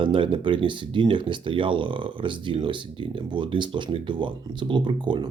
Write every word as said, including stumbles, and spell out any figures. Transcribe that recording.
Навіть на передніх сидіннях не стояло роздільного сидіння, був один сплошний диван. Ну, це було прикольно.